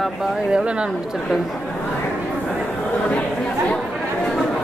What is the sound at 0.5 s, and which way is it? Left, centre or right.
Speech, centre.